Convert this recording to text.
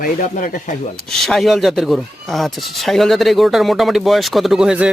ভাই, এটা আপনার একটা শাহিওয়াল। শাহিওয়াল জাতের গরু। আচ্ছা, শাহিওয়াল জাতের এই গরুটার মোটামুটি বয়স কতটুকু হয়েছে?